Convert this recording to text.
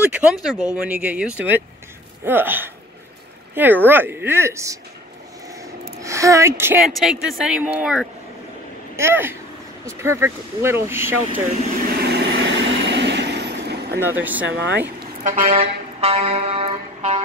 Comfortable when you get used to it. Ugh. Yeah, you're right, it is. I can't take this anymore. Ugh. This perfect little shelter. Another semi.